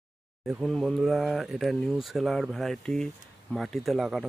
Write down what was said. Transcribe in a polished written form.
দেখুন বন্ধুরা, এটা new seller variety, মাটিতে লাগানো।